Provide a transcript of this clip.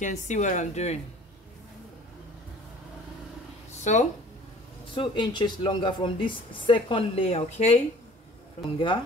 Can see what I'm doing. So 2 inches longer from this second layer, okay? Longer.